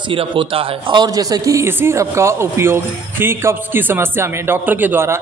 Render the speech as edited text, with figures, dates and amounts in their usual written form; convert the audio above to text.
Syrup होता है। और जैसे कि इस सिरप का उपयोग हिकअप्स की समस्या में डॉक्टर के द्वारा।